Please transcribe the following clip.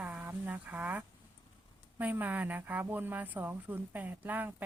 3 นะคะ ไม่มานะคะ บนมา 208 ล่าง